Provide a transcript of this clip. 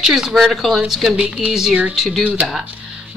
Picture's vertical and it's going to be easier to do that.